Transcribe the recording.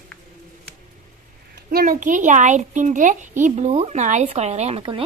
ഇനി നമുക്ക് ഈ 1000-ന്റെ ഈ ബ്ലൂ 4 സ്ക്വയർ നമുക്കൊന്ന്